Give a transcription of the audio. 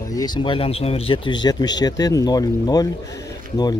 Ээсинин байланыш номери 777 00 0.